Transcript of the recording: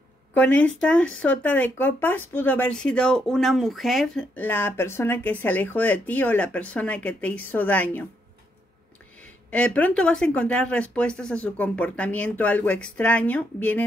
Con esta sota de copas pudo haber sido una mujer la persona que se alejó de ti o la persona que te hizo daño. Pronto vas a encontrar respuestas a su comportamiento algo extraño. Viene